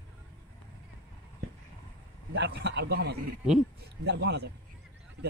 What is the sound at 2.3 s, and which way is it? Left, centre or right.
Speech, right.